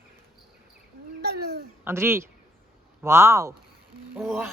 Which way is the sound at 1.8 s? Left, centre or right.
Centre.